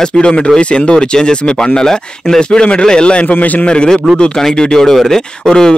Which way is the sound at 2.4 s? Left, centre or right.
Left.